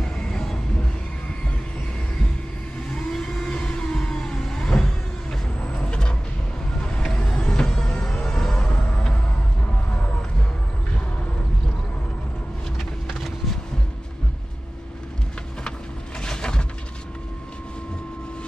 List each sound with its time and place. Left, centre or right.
0.0 s vehicle: centre
3.1 s a sound: centre
5.7 s vehicle: left
16.2 s pigeon: centre